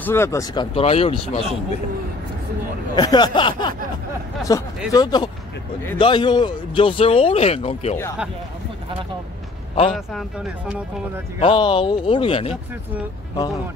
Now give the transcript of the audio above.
姿しか撮らんようにしますんで。それと代表女性はおれへんの今日。原さんとね、その友達が。ああ、おるんやね。直接向こうの。